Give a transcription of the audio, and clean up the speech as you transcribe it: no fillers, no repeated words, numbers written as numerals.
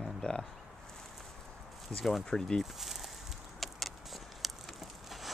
And he's going pretty deep.